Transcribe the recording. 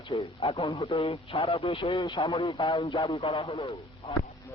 এখন হতে সারা দেশে সামরিক আইন জারি করা হলো।